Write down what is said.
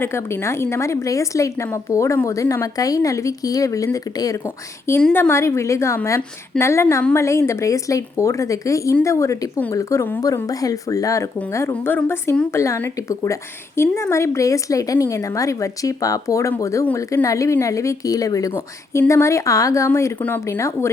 இருக்குது அப்படின்னா இந்த மாதிரி பிரேஸ்லைட் நம்ம போடும்போது நம்ம கை நழுவி கீழே விழுந்துக்கிட்டே இருக்கும். இந்த மாதிரி விழுகாமல் நல்லா நம்மளே இந்த பிரேஸ்லைட் போடுறதுக்கு இந்த ஒரு டிப் உங்களுக்கு ரொம்ப ரொம்ப ஹெல்ப்ஃபுல்லாக இருக்குங்க. ரொம்ப ரொம்ப சிம்பிளான டிப்பு கூட. இந்த மாதிரி பிரேஸ்லைட்டை நீங்கள் இந்த மாதிரி வச்சு போடும்போது உங்களுக்கு நழுவி நழுவி கீழே விழுகும். இந்த மாதிரி ஆகாமல் இருக்கணும் அப்படின்னா ஒரு